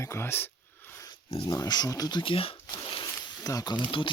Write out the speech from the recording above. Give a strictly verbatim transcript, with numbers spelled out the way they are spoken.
Якась. Не знаю, що тут таке. Так, але тут.